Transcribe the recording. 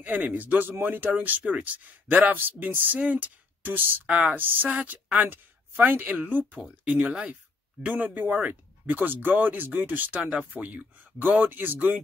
Enemies, those monitoring spirits that have been sent to search and find a loophole in your life. Do not be worried, because God is going to stand up for you. God is going